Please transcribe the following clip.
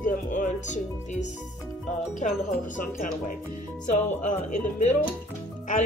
Them onto this candle holder some kind of way. So in the middle, I